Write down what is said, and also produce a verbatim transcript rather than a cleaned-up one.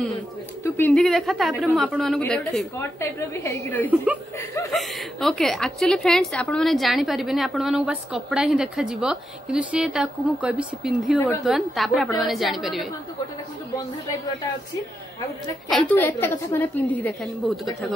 ତୁ ପିନ୍ଧିକି ଦେଖା, ତାପରେ ମୁଁ ଆପଣମାନଙ୍କୁ ଦେଖେଇବି। ସ୍କର୍ଟ ଟାଇପ ର ବି ହେଇକି ରହିଛି। Okay, actually friends, ଆପଣମାନେ ଜାଣିପାରିବେନି, ଆପଣମାନଙ୍କୁ ବାସ୍ କପଡ଼ା ହିଁ ଦେଖାଯିବ, କିନ୍ତୁ ସିଏ ତାକୁ ମୁଁ କହିବି ସେ ପିନ୍ଧିବ ବର୍ତ୍ତମାନ, ତାପରେ ଆପଣମାନେ ଜାଣିପାରିବେ। ଦେଖନ୍ତୁ, ଗୋଟେ ଦେଖନ୍ତୁ ବନ୍ଧା ଟାଇପ ର ଅଛି, ଆଉ ଗୋଟେ ଏଇ ତୁ ଏତେ କଥା କହନା, ପିନ୍ଧିକି ଦେଖାନି, ବହୁତ କଥା।